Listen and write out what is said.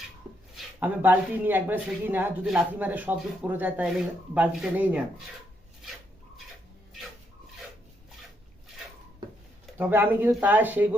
আমি বালতি নিয়ে একবারে সেকি না, যদি লাথি মারে সব দুধ পড়ে যায় তাই আমি বালতিটা নেই না। তবে আমি কিন্তু তাই সেই।